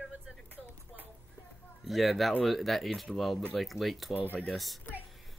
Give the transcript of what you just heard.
Yeah, that aged well, but like late 12, I guess.